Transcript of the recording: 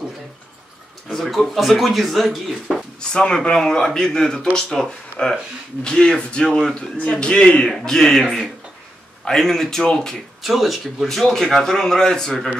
О законе за геев. Самое прям обидное это то, что геев делают не геи геями, а именно тёлки. Тёлочки больше. Тёлки, которым нравится, когда